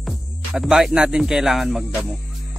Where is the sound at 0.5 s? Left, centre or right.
Centre.